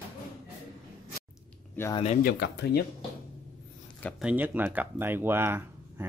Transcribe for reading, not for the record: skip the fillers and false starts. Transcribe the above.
Rồi ném vô cặp thứ nhất. Cặp thứ nhất là cặp Daiwa.